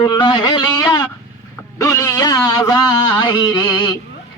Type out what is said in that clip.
হেলিয়া দুলিয়া জাহিরে।